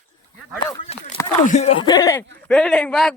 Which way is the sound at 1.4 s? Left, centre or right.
Left.